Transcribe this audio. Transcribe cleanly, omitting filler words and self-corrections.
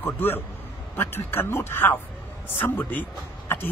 Duel. But we cannot have somebody at.